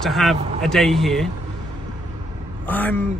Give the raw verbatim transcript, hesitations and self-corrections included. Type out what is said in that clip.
To have a day here. I'm